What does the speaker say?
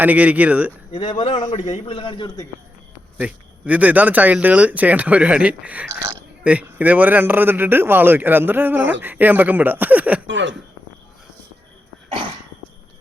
അനുകരിക്കരുത്. ഇതേപോലെ വേണം കുടിക്കാൻ. ഈ പുള്ളി കാണിച്ചു കൊടുത്തേക്ക്. ദേ, ഇതാണ് ചൈൽഡുകൾ ചെയ്യേണ്ട പരിപാടി. ഇതേപോലെ രണ്ടെണ്ണം ഇതിട്ടിട്ട് വാള് വെക്കുക. അല്ല, എന്താ പറയണ, ഏമ്പക്കം വിടാ.